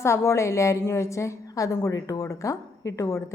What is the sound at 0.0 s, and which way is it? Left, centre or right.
A woman's voice, left.